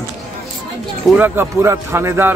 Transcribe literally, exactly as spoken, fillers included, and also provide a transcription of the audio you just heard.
पूरा का पूरा थानेदार।